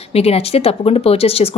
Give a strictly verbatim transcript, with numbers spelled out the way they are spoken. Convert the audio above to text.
మీకు నచ్చితే తప్పకుండా పర్చేస్ చేసుకోండి.